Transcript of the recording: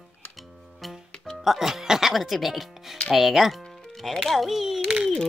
Oh, that one's too big. There you go. There they go. Wee, wee.